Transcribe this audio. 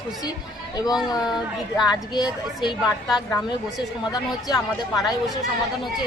খুশি এবং আজকে সেই বার্তা গ্রামে বসে সমাধান হচ্ছে, আমাদের পাড়ায় বসে সমাধান হচ্ছে।